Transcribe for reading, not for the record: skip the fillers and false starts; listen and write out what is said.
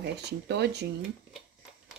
O restinho todinho.